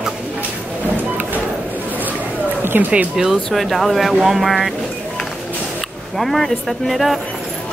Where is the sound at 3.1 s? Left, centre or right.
Centre.